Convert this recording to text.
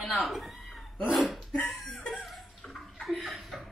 Out.